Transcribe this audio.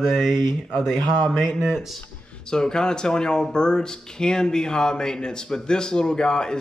Are they high maintenance? So kind of telling y'all, birds can be high maintenance, but this little guy is